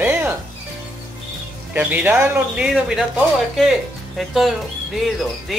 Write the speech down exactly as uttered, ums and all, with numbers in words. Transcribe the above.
Vean. Que mirad los nidos, mirad todo. Es que esto es nido, nido.